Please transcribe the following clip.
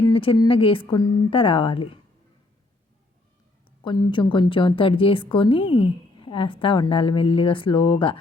చిన్న చిన్నగా వేసుకుంటూ రావాలి. కొంచెం కొంచెం తడి చేసుకొని వేస్తూ ఉండాలి మెల్లిగా స్లోగా.